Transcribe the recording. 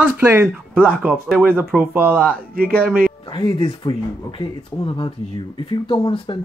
Man's playing Black Ops. Where's the profile at? You get me? I hate this for you, okay? It's all about you. If you don't want to spend